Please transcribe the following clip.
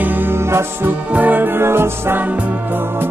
Brinda su pueblo santo.